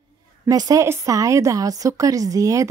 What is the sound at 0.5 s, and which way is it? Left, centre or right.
Speech, right.